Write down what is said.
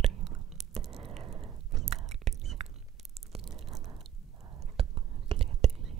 В записи. Думаю, следующий.